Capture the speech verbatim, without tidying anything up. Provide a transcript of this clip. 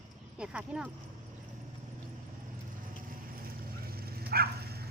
เนี่ยค่ะพี่น้อง